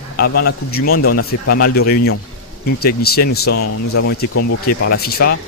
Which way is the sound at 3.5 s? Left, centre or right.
Left.